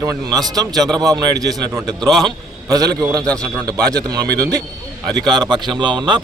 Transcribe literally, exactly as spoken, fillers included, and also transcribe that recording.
నష్టం, చంద్రబాబు నాయుడు చేసినటువంటి ద్రోహం ప్రజలకు వివరించాల్సినటువంటి బాధ్యత మా మీద ఉంది. అధికార పక్షంలో ఉన్న.